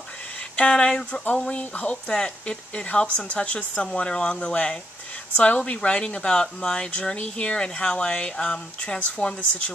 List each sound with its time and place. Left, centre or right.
0.6 s speech: centre
1.4 s speech: left
2.0 s speech: centre